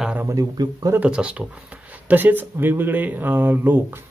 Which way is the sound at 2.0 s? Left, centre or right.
Right.